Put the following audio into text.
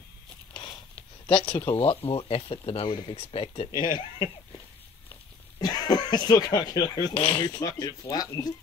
That took a lot more effort than I would have expected. Yeah. I still can't get over the one we fucking flattened.